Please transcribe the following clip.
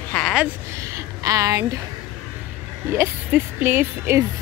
Has. And yes, this place is